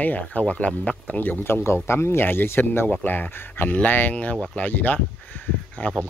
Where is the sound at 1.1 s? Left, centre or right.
Left.